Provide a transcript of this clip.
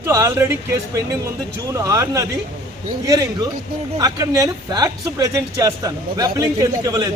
Already case pending ఉంది, June 6 hearing. అక్కడ నేను ఫ్యాక్ట్స్ ప్రెజెంట్ చేస్తాను. వెబ్ లింక్ ఎందుకు ఇవ్వలేదు?